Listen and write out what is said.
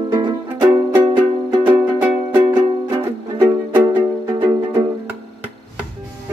(no speech)